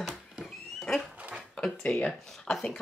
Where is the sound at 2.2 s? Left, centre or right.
Centre.